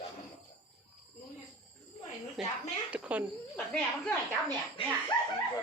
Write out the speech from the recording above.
หนูจับแม่ ทุกคน บัดแม่มันคือให้จับเนี่ยเนี่ย